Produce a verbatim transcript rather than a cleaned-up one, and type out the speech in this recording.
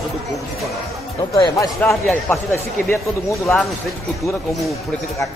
Do povo de Ipanema. Então tá aí, mais tarde, a partir das cinco e meia, todo mundo lá no Centro de Cultura, como o prefeito.